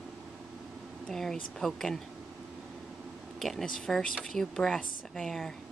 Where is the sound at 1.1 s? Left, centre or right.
Centre.